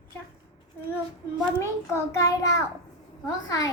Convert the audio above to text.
บ่แม่นกอไก่แล้ว ขอไข่